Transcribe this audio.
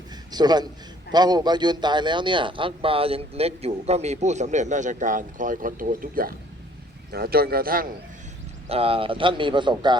ส่วนพอหุมายุนตายแล้วเนี่ยอักบาร์ยังเล็กอยู่ก็มีผู้สำเร็จราชการคอย control ทุกอย่าง นะจนกระทั่ง ท่านมีประสบการณ์